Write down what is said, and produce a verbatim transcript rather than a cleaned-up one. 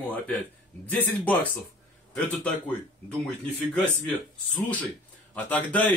Опять десять баксов. Это такой, думает, нифига себе, слушай, а тогда